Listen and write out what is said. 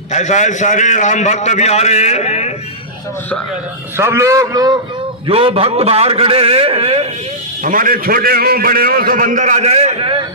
ऐसा है, सारे राम भक्त अभी आ रहे हैं। सब लोग जो भक्त बाहर खड़े हैं, हमारे छोटे हो बड़े हो, सब अंदर आ जाए।